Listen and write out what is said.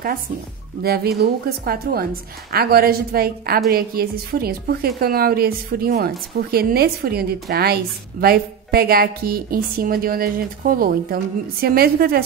Assim, ó. Davi Lucas, 4 anos. Agora a gente vai abrir aqui esses furinhos. Por que que eu não abri esse furinho antes? Porque nesse furinho de trás vai pegar aqui em cima de onde a gente colou. Então, se mesmo que eu tivesse